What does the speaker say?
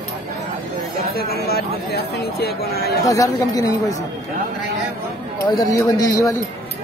सबसे कम बात 10,000 से नीचे कौन आया? 10,000 से कम की नहीं कोई सी। और इधर ये बंदी, ये वाली?